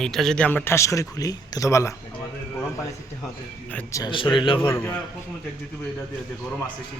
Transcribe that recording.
এটা যদি আমরা ঠাস করে খুলি তো ভালো। গরম পানি ছিটতে আমাদের। আচ্ছা, শরীরেও পড়বো। প্রথমে চেক দিতে হবে এটা দিয়ে যে গরম আছে কি।